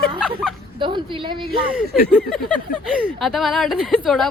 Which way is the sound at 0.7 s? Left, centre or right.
Centre.